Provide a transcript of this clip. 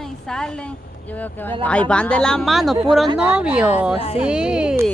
Y salen, yo veo que van de la Ahí van de la mano, puro novio, sí.